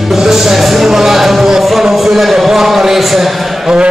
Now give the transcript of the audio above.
5 perc múlva látható a falon, főleg a barna része, ahol